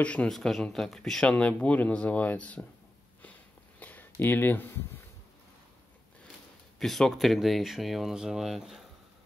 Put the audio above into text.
Скажем так, песчаная буря называется. Или песок 3D еще его называют.